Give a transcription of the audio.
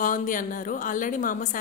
బాగుంది అన్నారు. ఆల్రెడీ మా అమ్మ.